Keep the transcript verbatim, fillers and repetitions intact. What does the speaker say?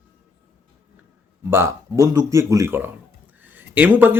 বা বন্দুক দিয়ে গুলি করা হলো। এমু পাখি।